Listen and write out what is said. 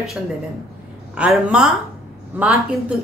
দেবেন। আর মা কিন্তু।